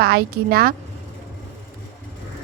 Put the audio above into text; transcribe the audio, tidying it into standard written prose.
পাই কি না।